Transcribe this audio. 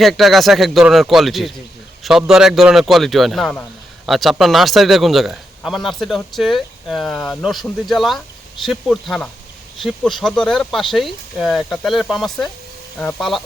একটা গাছ এক এক ধরনের কোয়ালিটি, জি জি। সব ধর এক ধরনের কোয়ালিটি হয় না। না না না। আচ্ছা, আপনার নার্সারিটা কোন জায়গায়? আমার নার্সারিটা হচ্ছে নরসিংদী জেলা, শিবপুর থানা, শিবপুর সদরের পাশেই একটা তেলের পাম্প আছে,